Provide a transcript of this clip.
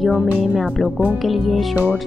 में मैं आप लोगों के लिए शॉर्ट।